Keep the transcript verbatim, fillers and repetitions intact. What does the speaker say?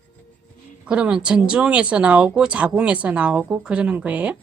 그러면 전중에서 나오고 자궁에서 나오고 그러는 거예요?